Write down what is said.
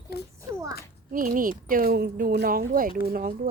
สวย นี่นี่เจอดูน้องด้วยดูน้องด้วย